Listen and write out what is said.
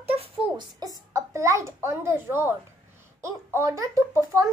The force is applied on the rod in order to perform